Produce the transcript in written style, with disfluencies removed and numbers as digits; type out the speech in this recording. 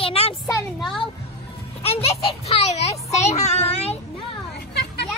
And I'm 7-0. And this is Pyrus. Say hi. No.